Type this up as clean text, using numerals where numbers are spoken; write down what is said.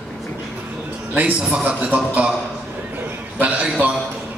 ليس فقط لطبقة بل أيضا.